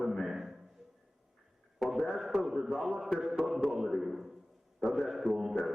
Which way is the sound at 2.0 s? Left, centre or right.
Centre.